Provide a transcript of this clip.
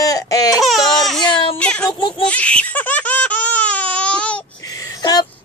Seekor nyamuk muk muk muk. Hap.